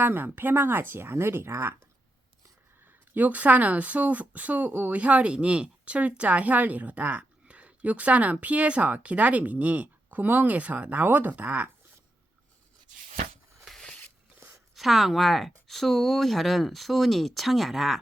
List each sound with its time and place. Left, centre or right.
0.0 s speech: right
3.2 s speech: right
13.7 s a sound: centre
14.8 s speech: centre